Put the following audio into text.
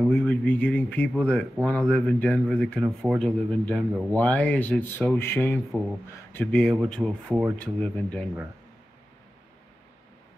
We would be getting people that want to live in Denver that can afford to live in Denver. Why is it so shameful to be able to afford to live in Denver?